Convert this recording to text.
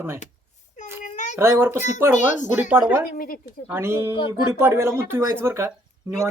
नाही. रविवारपासून पाडवा, गुढीपाडवा. मी देते. आणि गुढीपाडव्याला म्हणतोय व्हायचं बरं का निवांत.